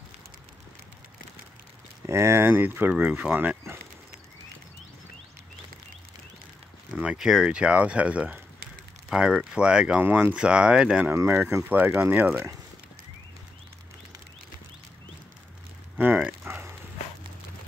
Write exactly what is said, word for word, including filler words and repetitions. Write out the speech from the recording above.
And need to put a roof on it. And my carriage house has a pirate flag on one side and an American flag on the other. All right.